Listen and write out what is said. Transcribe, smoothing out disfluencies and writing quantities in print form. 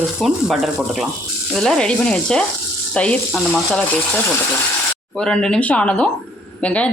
ஒரு spoon butter போட்டுக்கலாம். இதில் ரெடி பண்ணி வச்ச தயிர் அந்த மசாலா பேஸ்ட்டை போட்டுக்கலாம். ஒரு 2 நிமிஷம் ஆனதும் வெங்காயம்.